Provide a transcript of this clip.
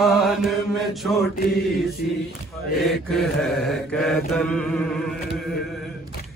में छोटी सी एक है कैदन।